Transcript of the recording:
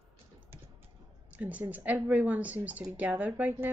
And since everyone seems to be gathered right now,